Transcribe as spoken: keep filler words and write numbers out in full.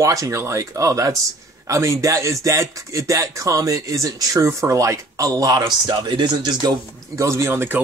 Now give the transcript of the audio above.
Watching, you're like, oh, that's, I mean, that is that, that comment isn't true for like a lot of stuff. It isn't just go goes beyond the